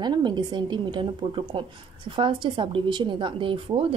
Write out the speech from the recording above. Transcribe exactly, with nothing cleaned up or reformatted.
நம்ம இங்கே சென்டிமீட்டர்னு போட்டிருக்கோம். So first subdivision இதுதான். தேர்ஃபோர்.